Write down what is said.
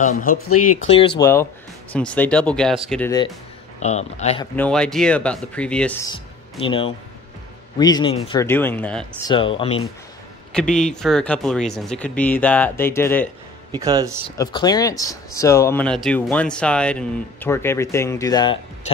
Hopefully it clears well, since they double gasketed it. I have no idea about the previous, you know, reasoning for doing that. So, I mean, it could be for a couple of reasons. It could be that they did it because of clearance. So I'm gonna do one side and torque everything, do that.